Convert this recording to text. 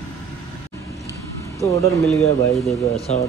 तो ऑर्डर मिल गया भाई, देखो ऐसा।